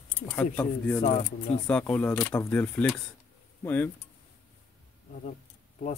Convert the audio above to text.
واحد الطرف ديال اللصاق ولا هذا الطرف ديال flex. المهم هذا.